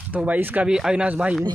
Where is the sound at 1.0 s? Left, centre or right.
Right.